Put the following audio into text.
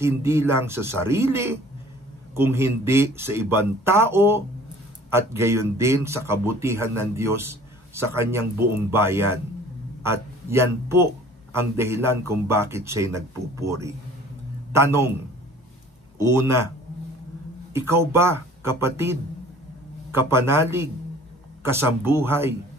Hindi lang sa sarili, kung hindi sa ibang tao, at gayon din sa kabutihan ng Diyos sa kanyang buong bayan. At yan po ang dahilan kung bakit siya'y nagpupuri. Tanong, una, ikaw ba, kapatid, kapanalig, kasambuhay,